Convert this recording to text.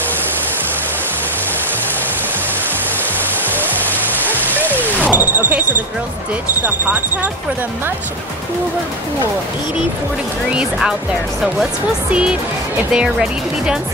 The girls ditched the hot tub for the much cooler pool, 84 degrees out there. So let's go see if they are ready to be done.